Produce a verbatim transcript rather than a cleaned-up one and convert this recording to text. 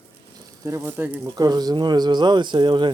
Треба так, як Бо кажу, зі мною зв'язалися, я вже.